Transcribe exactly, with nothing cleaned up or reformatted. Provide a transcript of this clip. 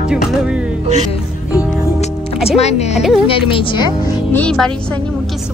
Jomlah weh. Macam mana? Ada. Ni ada meja. Ni barisan ni mungkin.